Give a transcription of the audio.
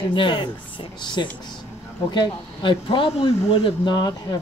Now? 6. Okay? I probably would have not have.